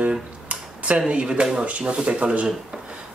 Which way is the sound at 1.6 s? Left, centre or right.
Right.